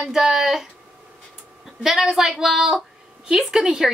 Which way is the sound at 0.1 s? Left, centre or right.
Centre.